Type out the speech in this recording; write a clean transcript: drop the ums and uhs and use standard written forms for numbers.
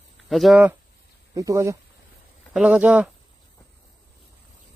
가자. 백도 가자. 할라 가자.